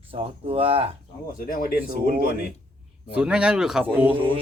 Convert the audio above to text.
สองตัว โอ้แสดงว่าเด่นศูนย์ตัวนี้ ศูนย์ยังไงอยู่ครับปู